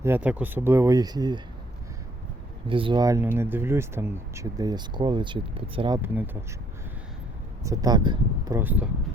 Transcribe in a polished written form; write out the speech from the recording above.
Я так особливо їх і візуально не дивлюсь, там, чи де є сколи, чи поцарапини, так що це так просто.